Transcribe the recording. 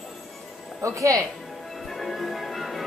Okay.